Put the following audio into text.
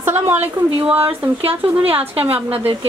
আসসালামু আলাইকুম ভিউয়ার্স, আমি কেয়া চৌধুরী। আজকে আমি আপনাদেরকে